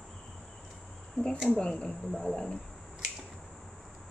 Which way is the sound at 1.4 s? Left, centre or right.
Left.